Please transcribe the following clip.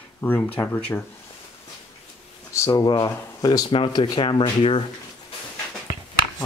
room temperature. So I just mount the camera here.